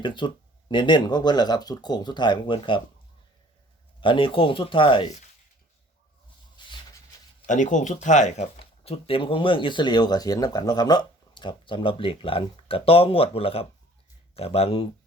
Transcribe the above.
เป็นชุดเน้นๆของเพิ่นแหละครับชุดโค้งสุดท้ายของเพิ่นครับ อันนี้โค้งสุดท้าย อันนี้โค้งสุดท้ายครับ ชุดเต็มของเมืองอิสราเอลก็เสียนนำกันเนาะครับเนาะครับสำหรับเลขหลานก็ต้องงวดพุ่นละครับ ก็บาง